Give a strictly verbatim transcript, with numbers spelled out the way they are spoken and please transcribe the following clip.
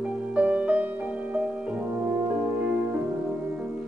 (no speech)